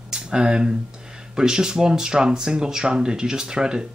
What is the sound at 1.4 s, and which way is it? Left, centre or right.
Speech, centre.